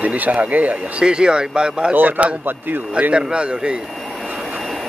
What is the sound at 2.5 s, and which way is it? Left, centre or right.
Speech, right.